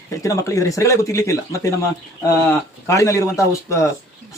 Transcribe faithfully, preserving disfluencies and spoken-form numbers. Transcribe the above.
ಹೆಚ್ಚಿನ ಮಕ್ಕಳಿಗೆ ಇದರ ಹೆಸರುಗಳೇ ಗೊತ್ತಿರ್ಲಿಕ್ಕಿಲ್ಲ. ಮತ್ತೆ ನಮ್ಮ ಆ, ಕಾಡಿನಲ್ಲಿರುವಂತಹ ವಸ್ತು.